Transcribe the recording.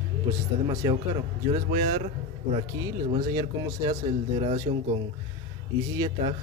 Pues está demasiado caro. Yo les voy a dar por aquí, les voy a enseñar cómo se hace la degradación con EasyJtag.